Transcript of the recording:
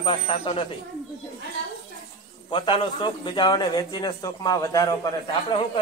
થતો નથી. પોતાનું સુખ બીજાઓને વેચીને સુખમાં વધારો કરે છે. આપણે શું?